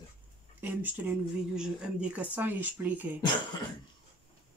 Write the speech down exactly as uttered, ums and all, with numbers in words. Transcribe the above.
Eu mostrei no vídeo a medicação e expliquei.